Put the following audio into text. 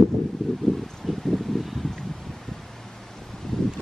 (no speech)